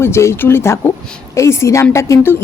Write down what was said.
যেই চুলই থাকুক, এই সিরামটা কিন্তু।